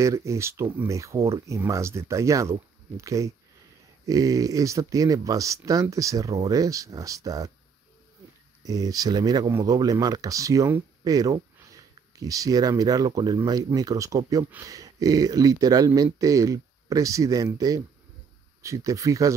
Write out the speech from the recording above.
Esto mejor y más detallado, ¿okay? Esta tiene bastantes errores, hasta se le mira como doble marcación, pero quisiera mirarlo con el microscopio. Literalmente el presidente, si te fijas,